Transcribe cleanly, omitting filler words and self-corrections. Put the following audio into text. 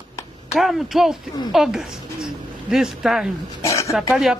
Come 12th August this time, tapali.